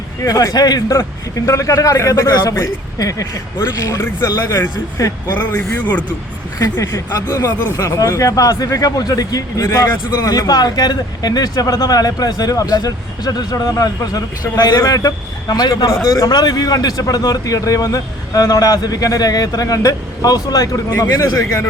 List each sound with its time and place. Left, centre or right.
0.2 s speech: left
1.5 s speech: left
5.3 s a man's voice: left
6.6 s speech: left